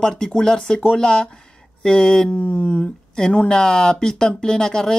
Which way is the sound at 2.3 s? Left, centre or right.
Left.